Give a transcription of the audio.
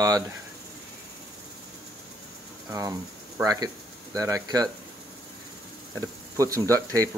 Bracket that I cut. Had to put some duct tape